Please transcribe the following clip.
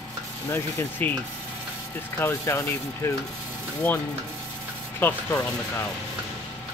And as you can see, this cow is down even to one cluster on the cow.